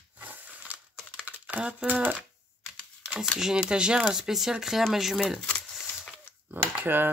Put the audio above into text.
Hop. Est-ce que j'ai une étagère spéciale créa ma jumelle? Donc,